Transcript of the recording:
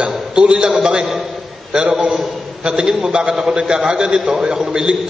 Tuloy lang ang bangin. Pero kung sa tingin mo bakit ako nagkakaganito, ay ako may ligtas.